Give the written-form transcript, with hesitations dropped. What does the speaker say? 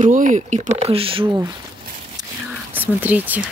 Открою и покажу. Смотрите.